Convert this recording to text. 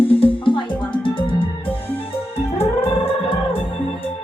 เขาปล่อยอีกวะ